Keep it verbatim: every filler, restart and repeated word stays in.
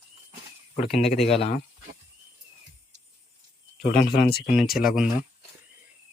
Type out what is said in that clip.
ఇప్పుడు కిందకి దిగాల. చూడండి ఫ్రెండ్స్, ఇక్కడ నుంచి ఎలాగుందో.